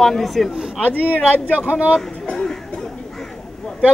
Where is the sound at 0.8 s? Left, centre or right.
Left.